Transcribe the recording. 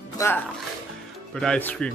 But ice cream.